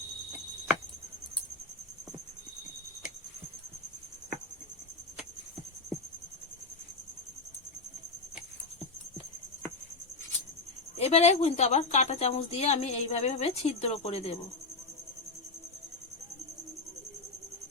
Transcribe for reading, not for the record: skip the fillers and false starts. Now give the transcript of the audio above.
এবারে কিন্তু আবার কাঁটা চামচ দিয়ে আমি এইভাবে ভাবে ছিদ্র করে দেব।